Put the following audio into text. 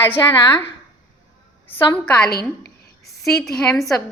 રાજાના સમકાલીન સિદ્ધ હેમ.